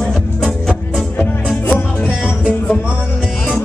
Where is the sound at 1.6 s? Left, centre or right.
Left.